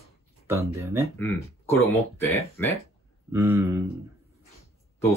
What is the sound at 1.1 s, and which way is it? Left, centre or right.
Speech, centre.